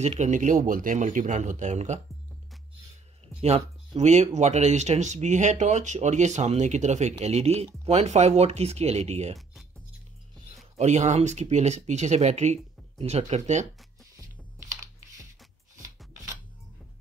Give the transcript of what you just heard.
Visit करने के लिए वो बोलते हैं, मल्टी ब्रांड होता है उनका। यहाँ ये वाटर रेजिस्टेंस भी है टॉर्च, और ये सामने की तरफ एक LED 0.5 what की इसकी LED है। और यहाँ हम इसकी पीछे से बैटरी इंसर्ट करते हैं।